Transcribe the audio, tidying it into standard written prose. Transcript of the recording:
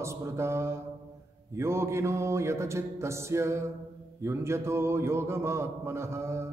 स्मृता। योगिनो यतचित्तस्य युञ्जतो योगमात्मनः।